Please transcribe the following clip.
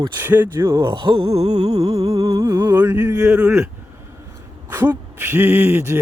체절개를 굽히지.